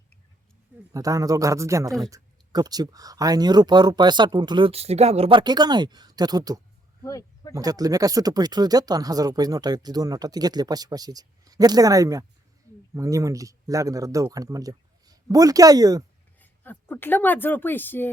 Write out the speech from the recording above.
आता आणा तो घरातच घेणार नाहीत गपचिप. आईने रुपया रुपया साठवून ठेवलं, तसली घागर बारके का नाही त्यात होतो. होय. मग त्यातलं मी काय सुट पैसे ठेवले त्यात आणि 1000 रुपये नोटा घेतली, दोन नोटा ती घेतले पाचशे पाचशेचे घेतले का नाही म्या. मग नी म्हणली लागणार दवाखान्यात, म्हणले बोल की आई. कुठलं माझं पैसे?